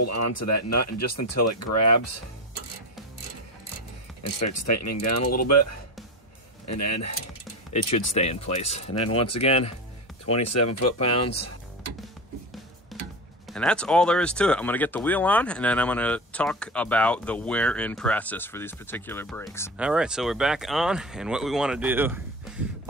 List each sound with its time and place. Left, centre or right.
0.0 s speech: left
4.2 s speech: left
6.7 s speech: left
8.1 s speech: centre
10.5 s speech: left
13.5 s speech: centre